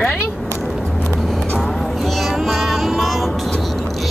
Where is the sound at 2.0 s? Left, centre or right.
Centre.